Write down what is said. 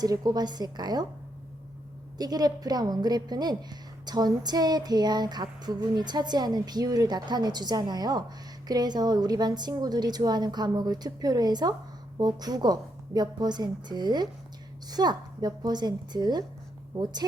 를 꼽았을까요? 띠그래프랑 원그래프는 전체에 대한 각 부분이 차지하는 비율을 나타내 주잖아요. 그래서 우리 반 친구들이 좋아하는 과목을 투표로 해서 뭐 국어 몇 퍼센트, 수학 몇 퍼센트, 뭐